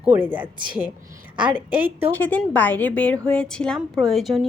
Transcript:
করে যাচ্ছে। আর এই তো সেদিন বাইরে বের হয়েছিলাম প্রয়োজনীয়।